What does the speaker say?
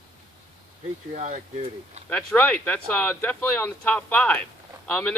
Patriotic duty. That's right. That's definitely on the top five. And